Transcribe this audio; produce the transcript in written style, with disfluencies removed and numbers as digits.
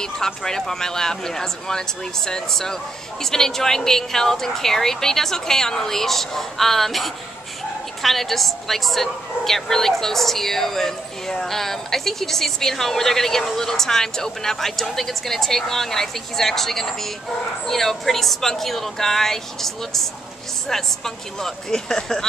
He popped right up on my lap and hasn't wanted to leave since. So he's been enjoying being held and carried, but he does okay on the leash. He kind of just likes to get really close to you, and I think he just needs to be in home where they're going to give him a little time to open up. I don't think it's going to take long, and I think he's actually going to be, you know, a pretty spunky little guy. He just looks, just that spunky look.